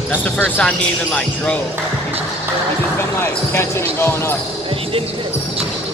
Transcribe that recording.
That's the first time he even like drove. He's just been like catching and going up. And he didn't miss.